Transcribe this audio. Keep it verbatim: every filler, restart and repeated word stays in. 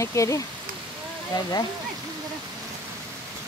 के अरे, by by.